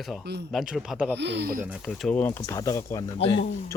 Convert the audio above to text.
난초를 받아갖고 온 거잖아요. 그 저만큼 받아갖고 왔는데. 어머.